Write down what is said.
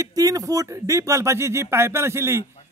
3 फूट deep घालपाची जी pipeline आशिल्ली.